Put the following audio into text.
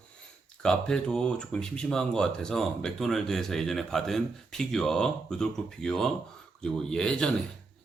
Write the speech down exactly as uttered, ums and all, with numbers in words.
그 앞에도 조금 심심한 것 같아서 맥도날드에서 예전에 받은 피규어, 루돌프 피규어, 그리고 예전에